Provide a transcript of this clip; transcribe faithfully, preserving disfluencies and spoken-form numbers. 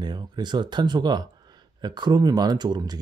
그래서 탄소가 크롬이 많은 쪽으로 움직입니다.